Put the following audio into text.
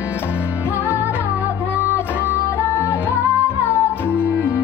体から届く。